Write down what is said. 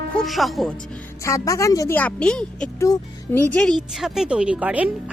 খুব সহজ ছাদ বাগান যদি আপনি একটু নিজের ইচ্ছাতে তৈরি করেন।